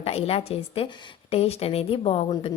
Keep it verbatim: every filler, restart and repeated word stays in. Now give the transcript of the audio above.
ఇలా చేస్తే టేస్ట్ అనేది బాగుంటుంది.